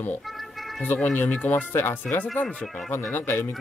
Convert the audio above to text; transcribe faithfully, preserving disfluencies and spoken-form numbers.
も、パソコンに読み込ませたい、あ、セガサターンでしょうか、わかんない。なんか読み込